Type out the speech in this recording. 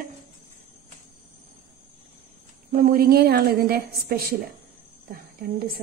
നമ്മൾ മുരിങ്ങയിലാണല്ലോ ഇതിന്റെ സ്പെഷ്യൽ. രണ്ട്.